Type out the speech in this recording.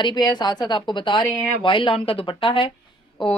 पे है, साथ साथ आपको बता रहे हैं वाइल लॉन का दुपट्टा है। और।